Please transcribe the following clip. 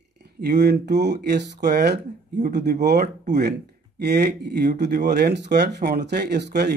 U into A square U to the power two n, A U to the power n square সমান হচ্ছে এ square.